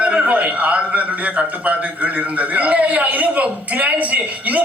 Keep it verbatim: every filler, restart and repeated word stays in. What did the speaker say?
ஆளுநருடைய கட்டுப்பாட்டு கீழ் இருந்தது. இல்ல ஐயா, இது பினான்ஸ் இது.